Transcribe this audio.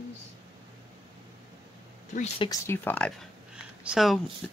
365. So